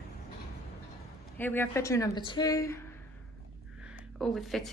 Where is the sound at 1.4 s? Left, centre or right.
Centre.